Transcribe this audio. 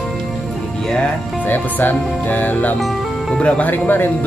Ini dia, saya pesan dalam beberapa hari kemarin.